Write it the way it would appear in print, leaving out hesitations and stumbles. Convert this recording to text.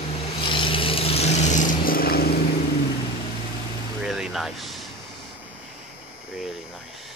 Really nice. Really nice.